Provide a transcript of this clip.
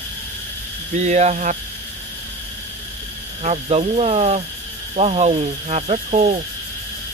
Vì hạt giống hoa hồng hạt rất khô.